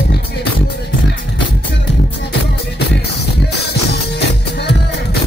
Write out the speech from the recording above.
Rocket to the top, to the roof I'm burning.